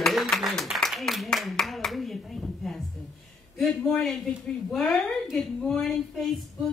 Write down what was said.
Amen. Amen. Hallelujah. Thank you, Pastor. Good morning, Victory Word. Good morning, Facebook.